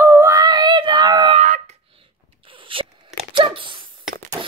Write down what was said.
Dwayne The Rock Johnson.